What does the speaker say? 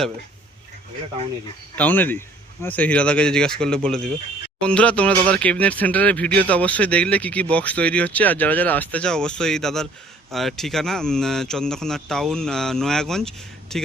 যাবে? এগুলো টাউনেরই। টাউনেরই। হ্যাঁ, সে হীরাদাকে জিজ্ঞাসা করলে বলে দিবে। বন্ধুরা, তোমরা দাদার ক্যাবিনেট সেন্টারের ভিডিও তো অবশ্যই দেখলে কী কী বক্স তৈরি হচ্ছে। আর যারা যারা আসতে চাও অবশ্যই এই দাদার ঠিকানা চন্দ্রকোনা টাউন, নয়াগঞ্জ, ঠিক।